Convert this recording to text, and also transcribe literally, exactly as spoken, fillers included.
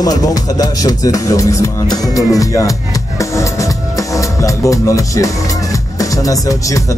אלבום חדש שהוצאתי לא מזמן, קוראים לו לוליין. לאלבום, לא לשיר. עכשיו נעשה עוד שיר חדש.